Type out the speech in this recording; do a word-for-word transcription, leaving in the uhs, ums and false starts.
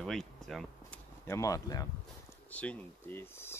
Võitja ja maadleja. Sündis.